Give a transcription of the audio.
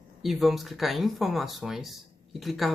E vamos clicar em informações e clicar